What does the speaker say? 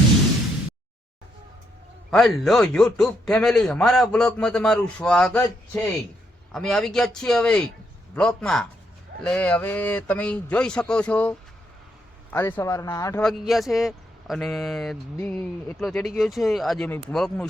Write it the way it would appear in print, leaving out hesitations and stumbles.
Hello YouTube family, અમારા બ્લોગમાં તમારું સ્વાગત છે. અમે આવી ગયા છીએ હવે બ્લોગમાં, એટલે હવે તમે જોઈ શકો છો, આજે સવારના 8 વાગી ગયા છે અને દી એટલો ચડી ગયો છે. આજે અમે બ્લોગનું